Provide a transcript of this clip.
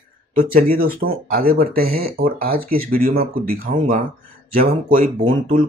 तो चलिए दोस्तों आगे बढ़ते हैं और आज की इस वीडियो में आपको दिखाऊंगा जब हम कोई बोन टूल